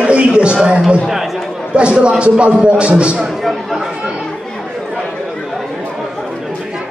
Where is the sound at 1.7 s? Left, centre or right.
Centre.